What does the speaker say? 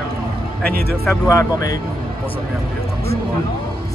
Ennyi idő, februárban még mozogni nem bírtam soha.